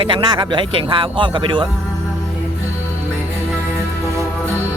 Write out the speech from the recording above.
กระจังหน้าครับเดี๋ยวให้เก่งพาอ้อมกลับไปดูครับ